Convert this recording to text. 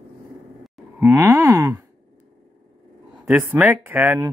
This mech can